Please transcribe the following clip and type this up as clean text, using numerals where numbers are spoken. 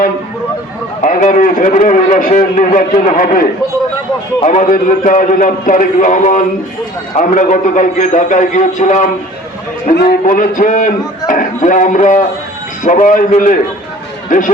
আগামী ফেব্রুয়ারি মাসের নির্বাচন হবে। আমাদের নেতা জনাব তারেক রহমান, আমরা গতকালকে ঢাকায় গিয়েছিলাম, তিনি বলেছেন যে আমরা সবাই মিলে দেশে।